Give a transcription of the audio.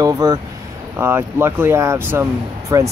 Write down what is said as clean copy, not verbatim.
Over. Luckily, I have some friends.